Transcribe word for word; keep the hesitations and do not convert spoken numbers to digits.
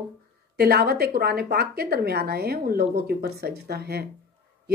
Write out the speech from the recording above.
तिलावत कुरान पाक के दरमियान आए हैं, उन लोगों के ऊपर सजदा है।